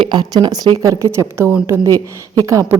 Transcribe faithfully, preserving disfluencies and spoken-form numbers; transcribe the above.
అర్చన శ్రీకర్కి చెప్తూ ఉంటుంది. ఇక అప్పుడు.